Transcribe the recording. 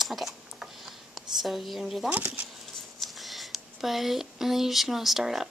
Okay, so you're going to do that, and then you're just going to start up.